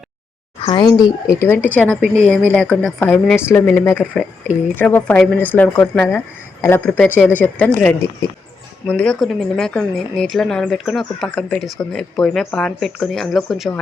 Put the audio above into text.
Hi అండి, ఎటువంటి శనగపిండి ఏమీ లేకుండా 5 మినిట్స్లో meal maker fry. ఏంట్రా 5 మినిట్స్లో అనుకుంటున్నారా? ఎలా ప్రిపేర్ చేయాలో చెప్తాను రండి. ముందుగా కొన్ని మిల్ మేకర్ని నీటిలో నానబెట్టుకుని ఒక పక్కన పెట్టేసుకుందాం. పొయ్యి మీద పాన్ పెట్టుకుని అందులో కొంచెం.